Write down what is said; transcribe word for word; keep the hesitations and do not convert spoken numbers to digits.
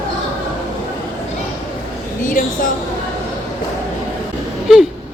네 이름 써.